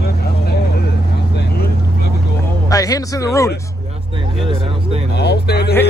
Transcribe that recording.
Hey, Henderson and Rudy's. Yeah, I stay in the hood. I don't stay in the hood. I don't stay in the hood.